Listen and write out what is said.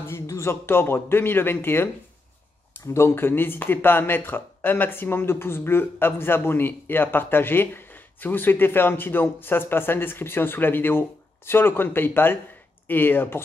Mardi 12 octobre 2021. Donc n'hésitez pas à mettre un maximum de pouces bleus, à vous abonner et à partager. Si vous souhaitez faire un petit don, ça se passe en description sous la vidéo sur le compte PayPal. Et pour